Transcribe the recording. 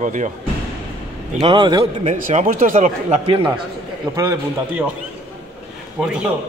Tío. No, se me han puesto hasta las piernas, los pelos de punta, tío. Por todo.